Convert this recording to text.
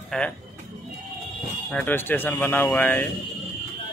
है, metro station बना हुआ है ये।